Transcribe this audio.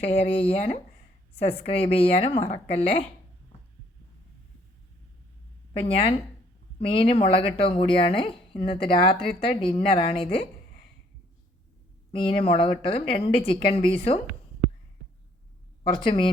Share ചെയ്യാനും subscribe ചെയ്യാനും മറക്കല്ലേ. അപ്പം ഞാൻ മീൻ മുളകിട്ടതും കൂടിയാണ് ഇന്നത്തെ രാത്രിത്തെ ഡിന്നറാണിത്. മീൻ മുളകിട്ടതും 2 ചിക്കൻ പീസും കുറച്ച് മീൻ.